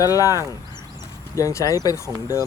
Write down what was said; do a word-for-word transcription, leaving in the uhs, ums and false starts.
ด้านล่างยังใช้เป็นของเดิม